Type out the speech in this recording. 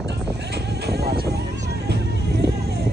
Watch my next.